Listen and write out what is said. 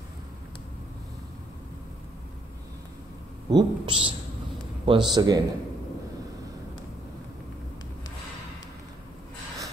Oops. Once again.